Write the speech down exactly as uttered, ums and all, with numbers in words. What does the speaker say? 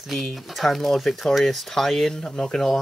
The Time Lord Victorious tie-in, I'm not gonna lie.